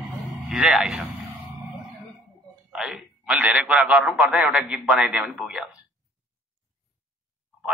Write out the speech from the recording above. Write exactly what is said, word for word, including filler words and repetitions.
हिजै आइसक्थ्यो है। मैले धेरै कुरा गर्नु पर्दैन, एउटा गीत बनाइदिएँ भने पुगिहाल्छ।